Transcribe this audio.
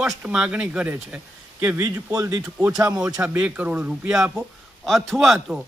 સ્પષ્ટ માગણી કરે છે કે વીજ પોલ દીઠ ઓછામાં ઓછા 2 કરોડ રૂપિયા આપો અથવા તો.